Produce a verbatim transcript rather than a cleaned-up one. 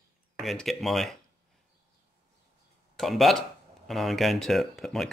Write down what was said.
I'm going to get my cotton bud and I'm going to put my